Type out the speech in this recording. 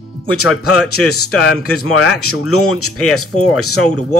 which I purchased because my actual launch PS4 I sold a